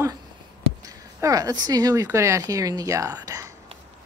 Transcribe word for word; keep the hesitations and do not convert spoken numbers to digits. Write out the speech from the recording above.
Alright, let's see who we've got out here in the yard.